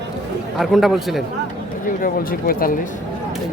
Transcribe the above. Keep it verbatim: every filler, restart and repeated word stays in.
আর কোনটা বলছিলেন? ওটা বলছি পঁয়তাল্লিশ।